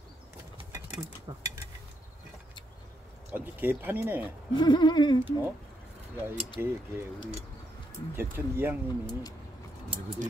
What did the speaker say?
완전 개판이네. 어? 야, 이 개, 우리 개천 이양님이.